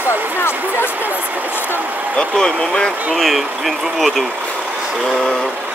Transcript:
Ви можете сказати, що там На той момент, коли він виводив.